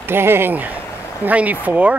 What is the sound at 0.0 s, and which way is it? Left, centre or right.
Speech, right.